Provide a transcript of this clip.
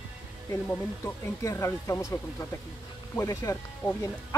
El momento en que realizamos el contraataque. Puede ser o bien.